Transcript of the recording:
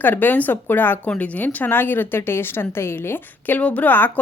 ಕರ್ಬೇವಿನ ಸೊಪ್ಪು ಕೂಡ ಹಾಕ್ಕೊಂಡಿದ್ದೀನಿ, ಚೆನ್ನಾಗಿರುತ್ತೆ ಟೇಸ್ಟ್ ಅಂತ ಹೇಳಿ. ಕೆಲವೊಬ್ಬರು.